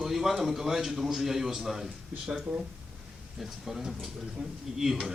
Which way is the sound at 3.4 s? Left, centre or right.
Centre.